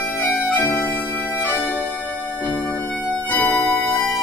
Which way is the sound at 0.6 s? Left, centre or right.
Left.